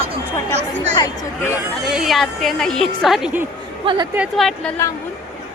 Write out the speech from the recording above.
आपण छोट्यापणी खायचो ते. अरे यार, ते नाही, सॉरी, मला तेच वाटलं लांबून.